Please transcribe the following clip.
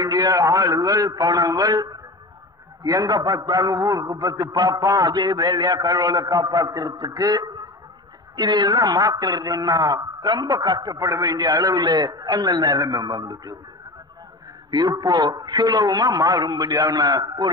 வேண்டிய ஆளுகள் பணங்கள் எங்க பார்த்தாலும் ஊருக்கு பத்து பார்ப்பான். அதே வேலையா கடவுளை காப்பாத்துறதுக்கு இதெல்லாம் மாத்துறதுன்னா ரொம்ப கஷ்டப்பட வேண்டிய அளவுல அந்த நிலைமை வந்துட்டு இப்போ சுலபமா மாறும்படியான ஒரு.